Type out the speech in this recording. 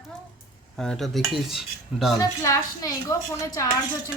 হ্যাঁ, এটা দেখিস ডাল। ফ্ল্যাশ নেই গো, ফোনে চার্জ হচ্ছে।